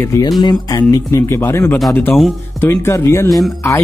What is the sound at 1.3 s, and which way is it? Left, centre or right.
Speech, left.